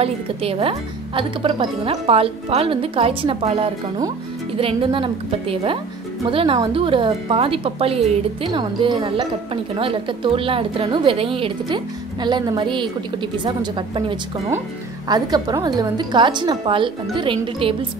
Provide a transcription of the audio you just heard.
இதுக்கு தேவை. அதுக்கப்புறம் பார்த்திங்கன்னா பால் வந்து காய்ச்சின பாலாக இருக்கணும். இது ரெண்டும் தான் நமக்கு இப்போ தேவை. முதல்ல நான் வந்து ஒரு பாதி பப்பாளியை எடுத்து நான் வந்து நல்லா கட் பண்ணிக்கணும். அதில் இருக்க தோல்லாம் எடுத்துடணும், விதையும் எடுத்துகிட்டு நல்லா இந்த மாதிரி குட்டி குட்டி பீஸாக கொஞ்சம் கட் பண்ணி வச்சுக்கணும். அதுக்கப்புறம் அதில் வந்து காய்ச்சின பால் வந்து 2 டேபிள்